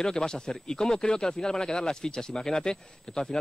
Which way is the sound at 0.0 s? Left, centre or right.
Centre.